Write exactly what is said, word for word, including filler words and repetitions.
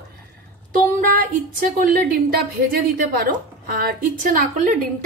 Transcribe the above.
তোমরা ইচ্ছে করলে ডিমটা ভেজে দিতে পারো, আর ইচ্ছে না করলে ডিমটা।